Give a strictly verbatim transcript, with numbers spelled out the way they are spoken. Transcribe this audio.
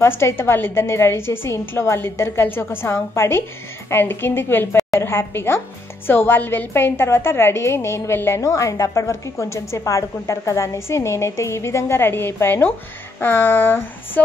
First అయితే వాళ్ళిద్దరిని ready చేసి ఇంట్లో వాళ్ళిద్దరు కలిసి ఒక సాంగ్ పాడి అండ్ కిందికి వెళ్ళిపోయారు హ్యాపీగా. సో వాళ్ళు వెళ్ళిపోయిన తర్వాత రెడీ అయ్యి నేను వెళ్ళాను. అండ్ అప్పటి వరకు కొంచెం సేపు ఆడుకుంటారు కదా అనేసి నేనైతే ఈ విధంగా రెడీ అయిపోయాను. సో.